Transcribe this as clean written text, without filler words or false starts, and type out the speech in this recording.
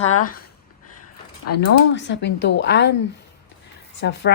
Ano, sa pintuan. Sa front.